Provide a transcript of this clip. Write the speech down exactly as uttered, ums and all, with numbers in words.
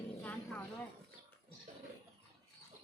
มีการเห่าด้วย